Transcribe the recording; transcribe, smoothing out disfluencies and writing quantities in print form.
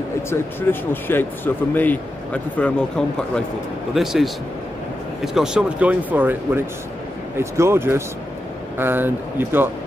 It's a traditional shape, so for me, I prefer a more compact rifle. But this is, it's got so much going for it when it's gorgeous, and you've got